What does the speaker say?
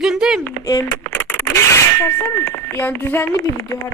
Günde bir atarsam yani düzenli bir video her.